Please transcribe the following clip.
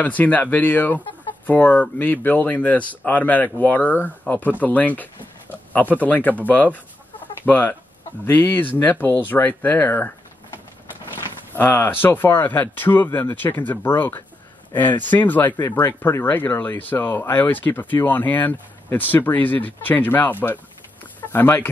Haven't seen that video for me building this automatic waterer, I'll put the link up above. But these nipples right there, so far I've had two of them the chickens have broke, and it seems like they break pretty regularly, so I always keep a few on hand. It's super easy to change them out, but I might